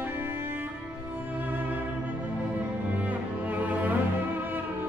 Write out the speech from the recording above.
(no speech)